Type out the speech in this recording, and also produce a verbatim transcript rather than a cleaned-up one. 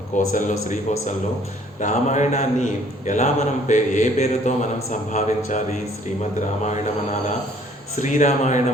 కోసంలో, శ్రీకోసంలో రామాయణాన్ని ఎలా మనం పే ఏ పేరుతో మనం సంభావించాలి? శ్రీమద్ రామాయణం అనాలా, శ్రీరామాయణం?